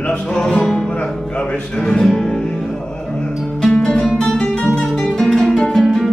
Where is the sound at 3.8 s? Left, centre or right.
Centre.